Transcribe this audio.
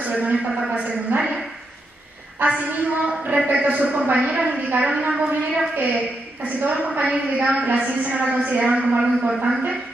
Sobre todo en esta etapa secundaria. Asimismo, respecto a sus compañeros, indicaron en ambos géneros que casi todos los compañeros indicaban que la ciencia no la consideraban como algo importante.